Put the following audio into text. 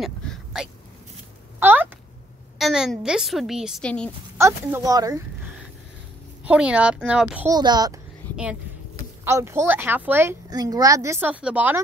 Like up, and then this would be standing up in the water, holding it up, and then I would pull it up, and I would pull it halfway, and then grab this off the bottom.